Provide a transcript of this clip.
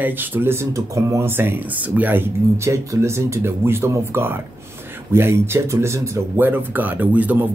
To listen to common sense. We are in church to listen to the wisdom of God. We are in church to listen to the word of God, the wisdom of